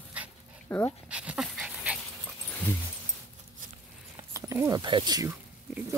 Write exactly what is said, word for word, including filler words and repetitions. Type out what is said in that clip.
I want to pet you. You go.